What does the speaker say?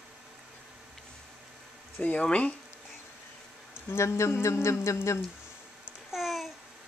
Is it yummy? Num num num num num num.